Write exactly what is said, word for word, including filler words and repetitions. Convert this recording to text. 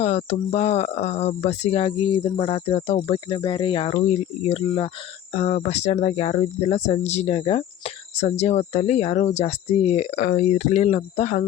ತುಂಬ ಬಸ್ಸಿಗಾಗಿ ಇದನ್ನು ಮಾಡಾತಿರತ್ತ. ಒಬ್ಬಾಕಿನ ಬೇರೆ ಯಾರೂ ಇಲ್ಲಿ ಇರಲ್ಲ. ಬಸ್ ಸ್ಟ್ಯಾಂಡ್ದಾಗ ಯಾರೂ ಇದ್ದಿಲ್ಲ. ಸಂಜೆನಾಗ ಸಂಜೆ ಹೊತ್ತಲ್ಲಿ ಯಾರೂ ಜಾಸ್ತಿ ಇರಲಿಲ್ಲ ಅಂತ. ಹಂಗೆ.